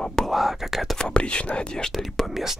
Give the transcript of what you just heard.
Была какая-то фабричная одежда, либо местная.